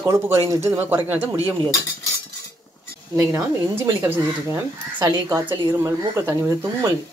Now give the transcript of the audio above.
கொழுப்பு குறையும் சொல்லிட்டு இந்த மாதிரி குறைக்க நினச்சா முடிய முடியாது. இன்றைக்கி நான் இஞ்சி மல்லி காப்பி செஞ்சுட்டு இருக்கேன். சளி, காய்ச்சல், இருமல், மூக்கில் தண்ணி வருது, தும்மல்.